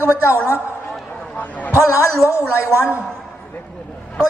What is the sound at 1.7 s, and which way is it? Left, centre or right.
A woman's voice, left.